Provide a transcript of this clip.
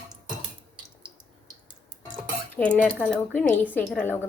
எண்ணெய் இருக்க அளவுக்கு நெய் சேர்க்குற அளவுக்கு.